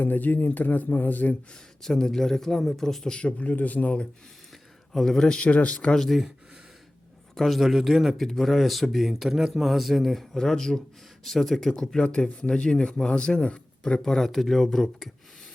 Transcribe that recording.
Надійний інтернет-магазин. Це не для реклами, просто щоб люди знали. Але врешті-решт кожна людина підбирає собі інтернет-магазини. Раджу все-таки купляти в надійних магазинах препарати для обробки.